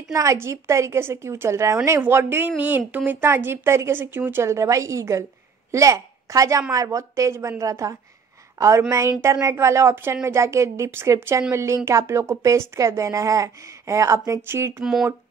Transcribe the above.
इतना अजीब तरीके से क्यों चल रहा है? नहीं, what do you mean, तुम इतना अजीब तरीके से क्यों चल रहे हो भाई? ईगल ले खाजा मार, बहुत तेज बन रहा था। और मैं इंटरनेट वाले ऑप्शन में जाके डिस्क्रिप्शन में लिंक आप लोग को पेस्ट कर देना है अपने चीट मोड।